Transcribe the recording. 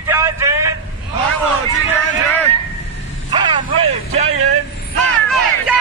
家安全，还我经济安全，捍卫家园，捍卫。